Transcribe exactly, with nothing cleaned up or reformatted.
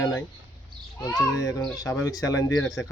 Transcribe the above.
নাই, বলছে যে এখন স্বাভাবিক স্যালাইন দিয়ে রাখছে।